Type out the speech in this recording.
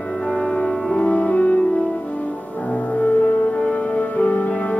(no speech)